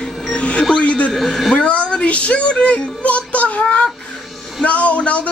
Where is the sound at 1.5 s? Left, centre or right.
Left.